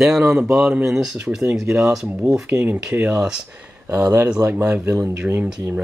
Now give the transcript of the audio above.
Down on the bottom end, this is where things get awesome. Wolfgang and Chaos. That is like my villain dream team.